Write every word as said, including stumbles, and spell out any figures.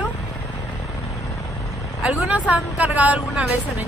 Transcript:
Algunos han cargado alguna vez en el